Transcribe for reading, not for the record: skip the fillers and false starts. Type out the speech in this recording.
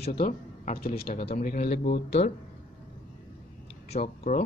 248 টাকা। তো আমরা এখানে লিখবো উত্তর চক্র।